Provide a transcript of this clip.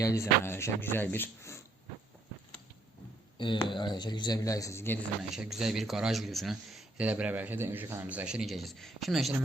Geldiği zaman arkadaşlar güzel bir like sayısı geldiği zaman arkadaşlar güzel bir garaj videosunu sizlerle beraber arkadaşlar önce kanalımızda arkadaşlar inceleyeceğiz. Şimdi arkadaşlar.